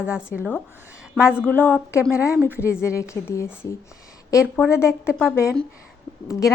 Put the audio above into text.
ছিল। মাছগুলো অফ ক্যামেরায় আমি ফ্রিজে রেখে দিয়েছি। এরপরে দেখতে পাবেন।